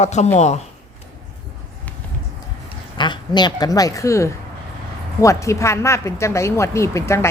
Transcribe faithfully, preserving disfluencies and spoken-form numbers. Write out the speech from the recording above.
ทม อ่ะแนบกันไว้คือ งวดที่ผ่านมาเป็นจังไดงวดนี้เป็นจังได